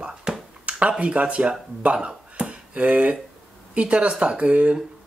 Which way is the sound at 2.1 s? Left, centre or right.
Right.